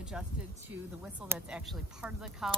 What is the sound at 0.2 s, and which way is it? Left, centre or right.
Speech, centre.